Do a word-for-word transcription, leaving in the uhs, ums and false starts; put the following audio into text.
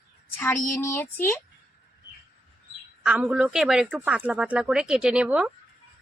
ছাড়িয়ে নিয়েছি। আমগুলোকে এবার একটু পাতলা পাতলা করে কেটে নেব।